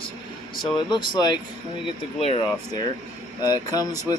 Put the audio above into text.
So it looks like, let me get the glare off there. It comes with